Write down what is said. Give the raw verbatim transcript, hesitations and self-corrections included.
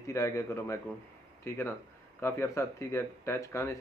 रह गया करो मैं को, ठीक है ना। काफ़ी अरसा थी गया टच कहानी।